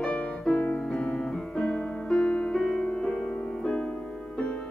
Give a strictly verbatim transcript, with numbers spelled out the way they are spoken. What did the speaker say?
(no speech)